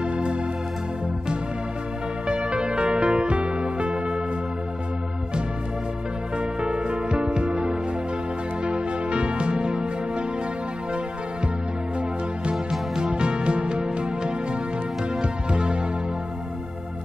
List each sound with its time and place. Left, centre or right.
0.0 s organ: right
2.2 s music: right
6.3 s music: right
13.1 s music: right
15.5 s music: right